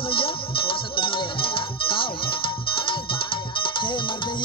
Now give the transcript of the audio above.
भैया। थोड़ा सा तुम ले। का? अरे बा यार। हे मर्द।